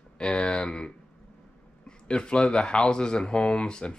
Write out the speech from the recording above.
And it flooded the houses and homes and